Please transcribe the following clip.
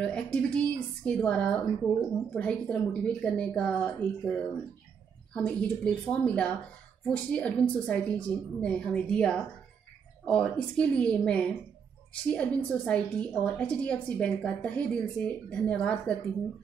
Activities के द्वारा उनको पढ़ाई की तरफ मोटिवेट करने का एक हमें ये जो प्लेटफॉर्म मिला वो श्री अरविंद सोसाइटी जी ने हमें दिया और इसके लिए मैं श्री अरविंद सोसाइटी और HDFC bank का तहे दिल से धन्यवाद करती हूँ।